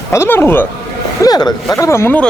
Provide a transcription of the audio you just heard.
அது 600 ரூபா இல்லையா கிடக்கு? தக்காளி பழம் 300.